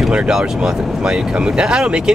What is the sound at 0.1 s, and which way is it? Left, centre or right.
Speech, centre.